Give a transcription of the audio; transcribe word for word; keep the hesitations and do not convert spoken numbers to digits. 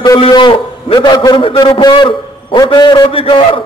দলীয় নেতা কর্মীদের উপর ভোটের অধিকার।